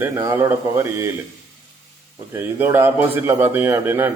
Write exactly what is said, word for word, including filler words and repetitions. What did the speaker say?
நாலோட power ஏழு. Okay, இதோட ஆப்போசிட்டில் பார்த்தீங்க அப்படின்னா.